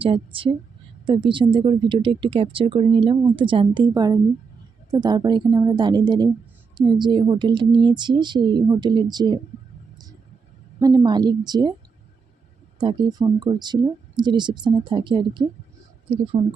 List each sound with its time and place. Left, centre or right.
0.0 s speech: right
10.8 s speech: centre
12.8 s speech: centre